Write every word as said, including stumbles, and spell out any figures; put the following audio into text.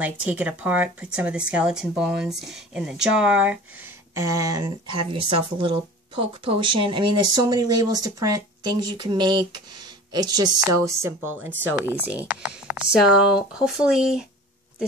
Like take it apart, put some of the skeleton bones in the jar, and have yourself a little poke potion. I mean, there's so many labels to print, things you can make. It's just so simple and so easy. So hopefully this